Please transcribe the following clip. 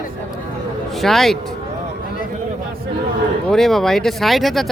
60। ওরে বাবা, এটা 60,000।